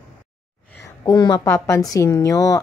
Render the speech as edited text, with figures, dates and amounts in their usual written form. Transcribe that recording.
Kung mapapansin nyo,